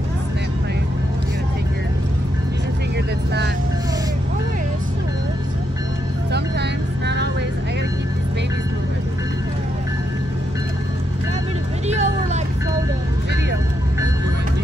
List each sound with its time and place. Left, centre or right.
11.9 s vehicle: centre